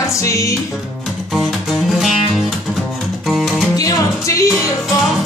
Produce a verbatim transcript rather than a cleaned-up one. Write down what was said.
See. Guarantee.